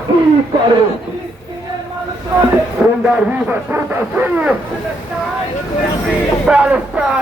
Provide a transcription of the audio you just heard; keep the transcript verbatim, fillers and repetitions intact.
কি করে? From the river to the sea, Palestine.